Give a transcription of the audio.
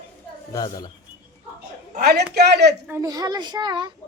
दादाला. आलेत की आलेत. आणि ह्याला शाळा.